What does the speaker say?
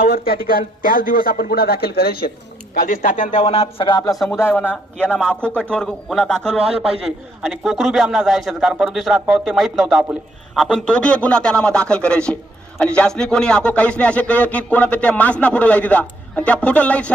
त्या ठिकाणी त्याच दिवस आपण गुन्हा दाखल करेल शेत. काल दिस तात्यान त्या वनात सगळा आपला समुदाय वना की यांना माखो कठोर गुन्हा दाखल व्हायला पाहिजे आणि कोकरू बी आमना जायचे, कारण परंतु दुसरा पावत ते माहित नव्हतं आपले. आपण तो बी एक गुन्हा त्यांना मग दाखल करेल शे. आणि जास्ती कोणी आको काहीच नाही असे काही की कोणा त्या मास ना फुटं लाई दिदा आणि त्या फुटं लाई.